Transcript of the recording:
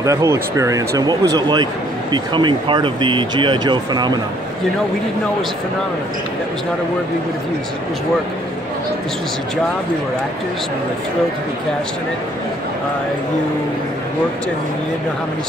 That whole experience, and what was it like becoming part of the G.I. Joe phenomenon? You know, we didn't know it was a phenomenon. That was not a word we would have used. It was work. This was a job. We were actors. We were thrilled to be cast in it. You worked and you didn't know how many